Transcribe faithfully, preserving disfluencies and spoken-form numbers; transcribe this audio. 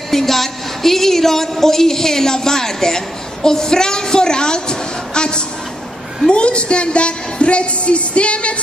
I Iran och i hela världen. Och framförallt att mot den där rättssystemet.